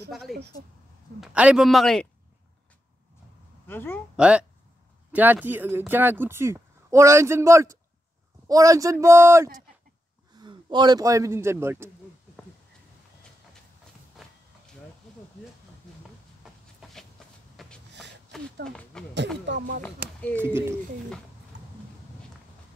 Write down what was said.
Allez, Bob Marley. Ça joue? Ouais. Tiens un coup dessus. Oh là, Usain Bolt. Oh là, Usain Bolt. Oh, le problème d'Usain Bolt. Putain, putain, C'est que tout.